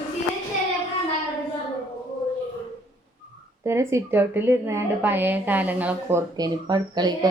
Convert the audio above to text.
ഇതുവരെ സിറ്റ് ഔട്ടിൽ ഇരുന്നാണ്ട് പഴയ കാലങ്ങളൊക്കെ ഓർക്കേനി. ഇപ്പം അടുക്കളയ്ക്ക്.